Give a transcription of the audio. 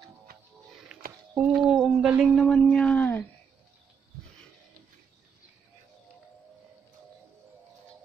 Oo, ang galing naman yan.